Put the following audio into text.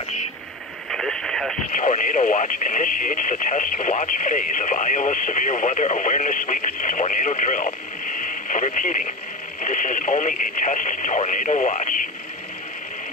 This test tornado watch initiates the test watch phase of Iowa Severe Weather Awareness Week's tornado drill. Repeating, this is only a test tornado watch.